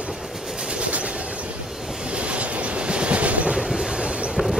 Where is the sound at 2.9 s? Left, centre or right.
Right.